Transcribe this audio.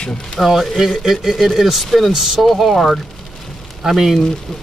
Oh, it is spinning so hard. I mean,